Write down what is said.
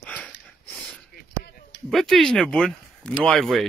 Bă, tu ești nebun? Nu ai voie.